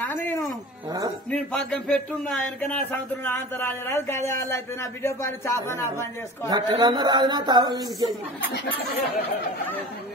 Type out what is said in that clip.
నేను పక్కన పెట్టున్నా వెనక నా సంవత్సరం నా అంత రాజరాదు గదే అయితే నా బిడ్డ పాలు చాప నా పని చేసుకోవాలి. రాదు నా.